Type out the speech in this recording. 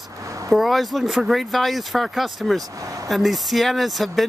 We're always looking for great values for our customers, and these Siennas have been